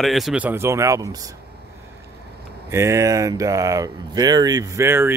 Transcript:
Of instruments on his own albums. And very, very